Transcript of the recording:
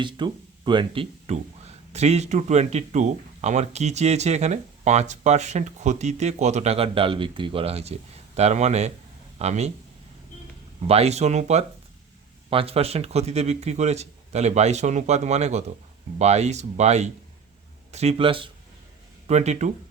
To 22, 3:22 আমার কি চেয়েছে এখানে? 5% ক্ষতিতে কত টাকার ডাল বিক্রি করা হয়েছে। তার মানে আমি 22 অনুপাত 5% ক্ষতিতে বিক্রি করেছি। তাহলে 22 অনুপাত মানে কত? 22 by 3 plus 22।